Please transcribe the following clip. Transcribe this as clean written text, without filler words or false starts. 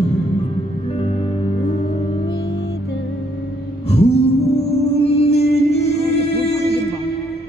웁니다.